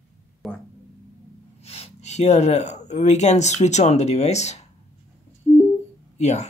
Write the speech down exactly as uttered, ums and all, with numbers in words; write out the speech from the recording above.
Here uh, we can switch on the device. Yeah.